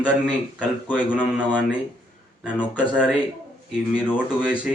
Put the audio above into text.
అందరినీ కలుపుకోయే గుణం ఉన్నవాడిని. నన్ను ఒక్కసారి మీరు ఓటు వేసి.